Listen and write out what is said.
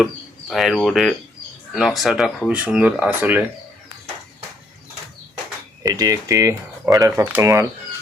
Fire বোর্ডের নকশাটা খুবই সুন্দর। আসলে এটি একটি অর্ডারপ্রাপ্ত মাল।